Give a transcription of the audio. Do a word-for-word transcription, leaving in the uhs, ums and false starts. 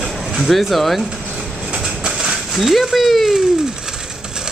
Bizony! Yippee!